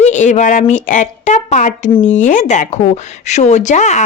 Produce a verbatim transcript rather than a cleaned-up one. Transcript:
এবার আমি একটা পার্ট নিয়ে দেখো সোজা।